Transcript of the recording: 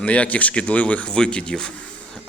Ніяких шкідливих викидів.